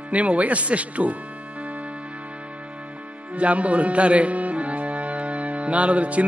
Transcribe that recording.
ನಿಮ್ಮ ವಯಸ್ಸೆಷ್ಟು? ಜಾಂಬವರಂತಾರೆ, ನಾನದರ ಚಿಂತೆ.